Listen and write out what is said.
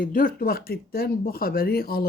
Dört vakitten bu haberi alır.